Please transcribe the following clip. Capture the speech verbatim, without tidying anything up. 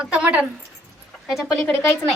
फक्त मटण, त्याच्या पलीकडे काहीच नाही.